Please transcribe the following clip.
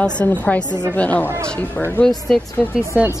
And the prices have been a lot cheaper. Glue sticks, 50 cents.